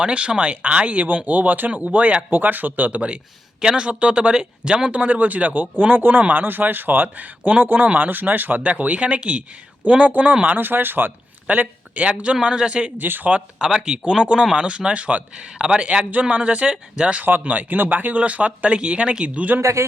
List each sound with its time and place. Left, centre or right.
0.0 s speech: right
2.3 s speech: right; by 12.9 s centre
13.0 s speech: right
13.3 s speech: centre; by 19.6 s right